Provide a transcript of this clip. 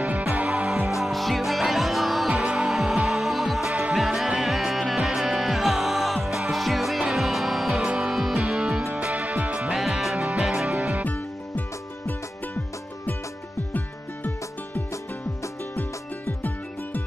Shoo-be-doo, na na na na na na. Shoo-be-doo, na na na na.